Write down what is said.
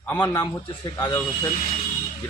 আমার নাম হচ্ছে শেখ আজাদ হোসেন।